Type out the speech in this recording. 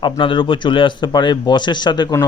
আপনাদের উপর চলে আসতে পারে, বসের সাথে কোনো।